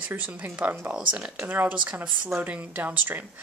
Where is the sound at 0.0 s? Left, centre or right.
Right.